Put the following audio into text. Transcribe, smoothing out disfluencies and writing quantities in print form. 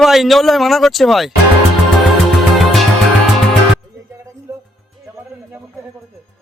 ভাই, ইনজামুল ভাই মানা করছে ভাই।